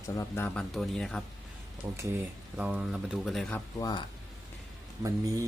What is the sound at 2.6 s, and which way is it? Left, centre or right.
Speech, centre.